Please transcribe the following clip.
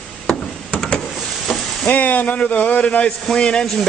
And under the hood, a nice clean engine.